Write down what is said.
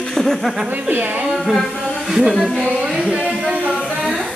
Muy bien. Muy bien.